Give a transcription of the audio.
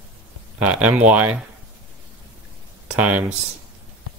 My times